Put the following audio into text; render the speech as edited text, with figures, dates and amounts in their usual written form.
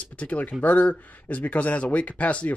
Particular converter is because it has a weight capacity of